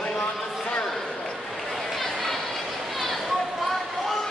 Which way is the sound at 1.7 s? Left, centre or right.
Centre.